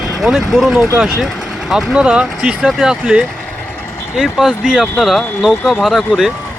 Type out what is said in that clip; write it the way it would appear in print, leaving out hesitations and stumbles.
অনেক বড় নৌকা আসে। আপনারা চিচড়াতে আসলে এই পাশ দিয়ে আপনারা নৌকা ভাড়া করে।